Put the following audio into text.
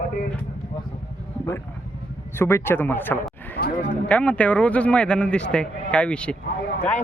बर, शुभेच्छा तुम्हाला. चला, काय म्हणताय, रोजच मैदानात दिसतंय, काय विषय? काय?